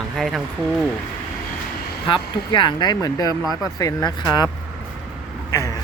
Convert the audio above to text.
ให้ทั้งคู่ พับทุกอย่างได้เหมือนเดิม 100%นะครับ